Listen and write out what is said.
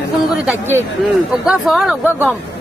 Fún gorí daikké. Uggúa fool, uggúa gom.